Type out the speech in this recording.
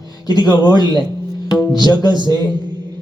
किती गोड लिहिलंय. जग से.